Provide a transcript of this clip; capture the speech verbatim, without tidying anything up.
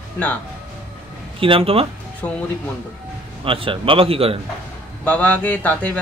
না। কি নাম তোমার? সৌম্যদীপ মণ্ডল। আচ্ছা, বাবা কি করেন? বাবা আগে তাঁতের।